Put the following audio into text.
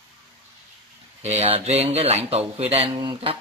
Thì riêng cái lãnh tụ Fidel.